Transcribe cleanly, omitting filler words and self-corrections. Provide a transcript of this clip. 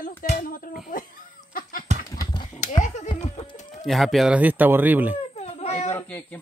Ustedes, nosotros no podemos. Eso sí. Esa piedra sí está horrible. Pero ¿quién